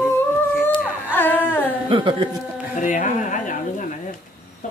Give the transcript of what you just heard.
Hả, hả, hả, lưng này.